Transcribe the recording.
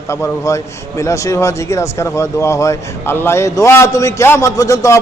তাবারক হয়, মিলাসি হয়, জিকির আজকার হয়, দোয়া হয়। আল্লাহ এই দোয়া তুমি কিয়ামত পর্যন্ত।